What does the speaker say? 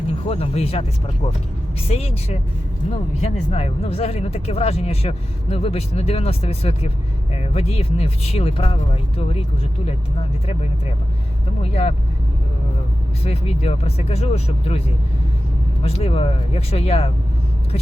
Ходом виїжджати з парковки. Все інше, ну я не знаю. Ну взагалі, ну таке враження, що, ну вибачте, ну 90% водіїв не вчили правила і того рік вже тулять, нам не треба і не треба. Тому я в своїх відео про це кажу, щоб, друзі, можливо, якщо я.